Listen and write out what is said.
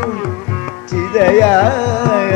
சிதையா.